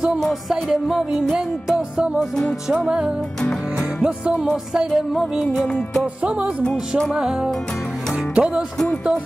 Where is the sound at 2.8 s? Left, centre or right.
Centre.